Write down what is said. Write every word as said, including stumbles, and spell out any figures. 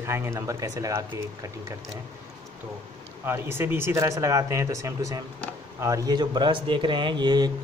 दिखाएंगे नंबर कैसे लगा के कटिंग करते हैं। तो और इसे भी इसी तरह से लगाते हैं, तो same to same. और ये जो ब्रश देख रहे हैं ये।